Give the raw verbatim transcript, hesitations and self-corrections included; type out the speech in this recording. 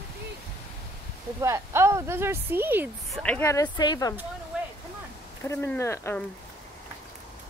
With what? Oh, those are seeds. I gotta save them. Blown away. Come on. Put them in the, um...